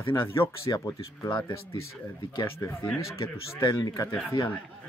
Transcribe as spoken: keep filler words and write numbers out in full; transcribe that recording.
Να διώξει από τις πλάτες τις δικές του ευθύνες και τους στέλνει κατευθείαν.